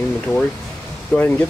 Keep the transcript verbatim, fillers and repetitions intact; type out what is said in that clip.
Inventory. Go ahead and give